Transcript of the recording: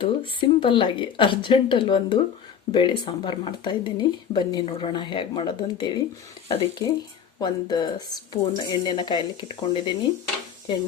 ಸಿಂಪಲ್ಲಾಗಿ ಅರ್ಜೆಂಟಲ್ಲಿ ಒಂದು ಬೇಳೆ ಸಾಂಬಾರು ಮಾಡ್ತಾಯಿದ್ದೀನಿ. ಬನ್ನಿ ನೋಡೋಣ ಹೇಗೆ ಮಾಡೋದು ಅಂತೇಳಿ. ಅದಕ್ಕೆ ಒಂದು ಸ್ಪೂನ್ ಎಣ್ಣೆನ ಕಾಯಲಿಕ್ಕೆ ಇಟ್ಕೊಂಡಿದ್ದೀನಿ. ಎಣ್ಣೆ.